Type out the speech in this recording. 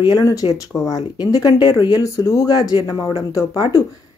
రొయ్యలను చేర్చుకోవాలి. ఎందుకంటే రొయ్యలు సులువుగా జీర్ణమవడంతో పాటు